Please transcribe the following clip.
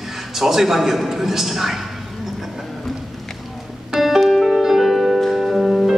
So I'll see if I can get through this tonight.